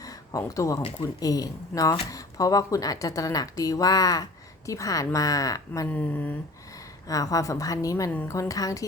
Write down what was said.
ของตัวของคุณเองเนาะเพราะว่าคุณอาจจะตระหนักดีว่าที่ผ่านมามัน ความสัมพันธ์นี้มันค่อนข้างที่